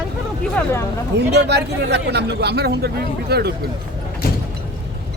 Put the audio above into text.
কিভাবে আমরা হুন্ডোর বাইর করে রাখবেন, আপনাকে আপনার হুন্ডোর ভিতরে ঢুকবেন।